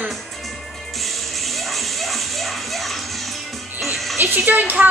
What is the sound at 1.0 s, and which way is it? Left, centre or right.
Music, centre.